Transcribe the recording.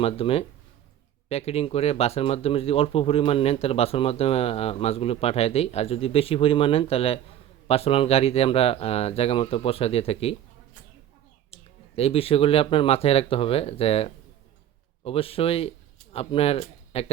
মাধ্যমে প্যাকেটিং করে বাসের মাধ্যমে যদি অল্প পরিমাণ নেন তাহলে বাসের মাধ্যমে মাছগুলো পাঠিয়ে দিই, আর যদি বেশি পরিমাণ নেন তাহলে পার্সোনাল গাড়িতে আমরা জায়গা মতো পৌঁছা দিয়ে থাকি। এই বিষয়গুলি আপনার মাথায় রাখতে হবে যে অবশ্যই আপনার একটা।